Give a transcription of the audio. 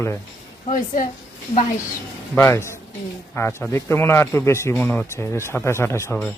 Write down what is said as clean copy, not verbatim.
হয়েছে 22। 22। আচ্ছা, দেখতে মনে হয় একটু বেশি মনে হচ্ছে যে 27-28 হবে।